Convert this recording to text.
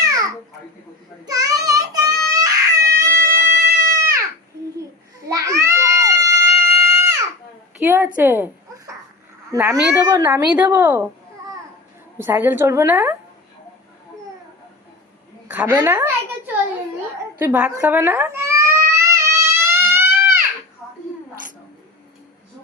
কি আছে? নামিয়ে দেবো, নামিয়ে দেবো। সাইকেল চড়বে না? খাবে না? সাইকেল চলেনি। তুই ভাত খাবে না?